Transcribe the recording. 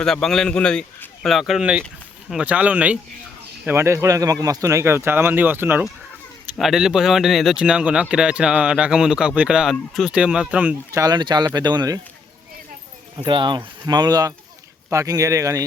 బంగ్లా అనుకున్నది మళ్ళీ అక్కడ ఉన్నాయి, ఇంకా చాలా ఉన్నాయి. వంట చేసుకోవడానికి మాకు మస్తు ఉన్నాయి. ఇక్కడ చాలామంది వస్తున్నారు. అటు వెళ్ళిపోతామంటే నేను ఏదో చిన్న అనుకున్నా, కిరాయి వచ్చిన రాకముందు. కాకపోతే ఇక్కడ చూస్తే మాత్రం చాలా అంటే చాలా పెద్దగా ఉన్నది. ఇక్కడ మామూలుగా పార్కింగ్ ఏరియా కానీ.